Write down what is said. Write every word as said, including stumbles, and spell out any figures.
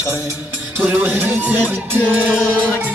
كل واحد.